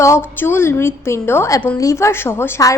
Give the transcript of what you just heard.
ত্বক, চুল, হৃৎপিণ্ড এবং লিভার সহ।